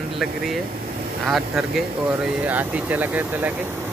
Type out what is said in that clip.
लग रही है, हाथ ठर गए और ये हाथी चला के चला के।